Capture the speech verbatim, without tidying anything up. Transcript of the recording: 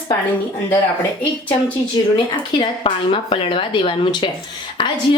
પાણીની અંદર આપણે એક ચમચી જીરુંને આખી રાત પાણીમાં પલળવા દેવાનું છે. આ જીરા.